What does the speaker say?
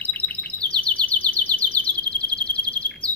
(no speech)